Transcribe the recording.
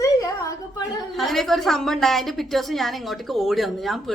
അങ്ങനെയൊക്കെ ഒരു സംഭവം ഉണ്ടായി. അതിന്റെ പിറ്റേ ദിവസം ഞാൻ ഇങ്ങോട്ടേക്ക് ഓടി വന്നു. ഞാൻ.